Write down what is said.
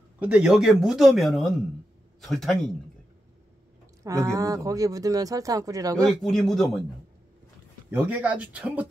근데 여기에 묻으면은 설탕이 있는 거예요. 여기에 묻으면. 아, 거기에 묻으면 설탕 꿀이라고요? 여기 꿀이 묻으면요. 여기가 아주 전부.